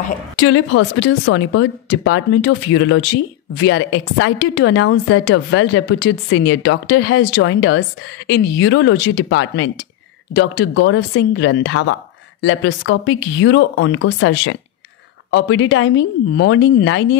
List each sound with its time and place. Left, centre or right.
0.4 s a woman's voice: left